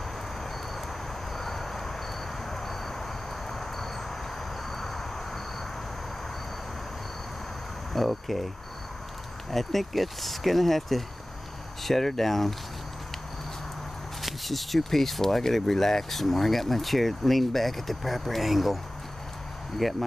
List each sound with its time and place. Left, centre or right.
1.3 s vehicle: centre
2.5 s a sound: centre
3.4 s vehicle: centre
4.6 s a sound: centre
7.9 s speech: centre
9.5 s speech: centre
14.2 s speech: centre
19.8 s speech: centre